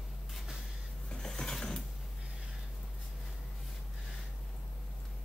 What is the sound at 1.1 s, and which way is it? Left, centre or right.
Pulleys, centre.